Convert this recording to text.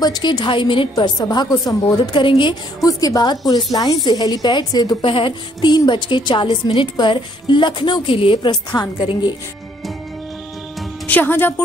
2:30 पर सभा को संबोधित करेंगे। उसके बाद पुलिस लाइन से हेलीपैड से दोपहर 3:40 पर लखनऊ के लिए प्रस्थान करेंगे। शाहजहांपुर।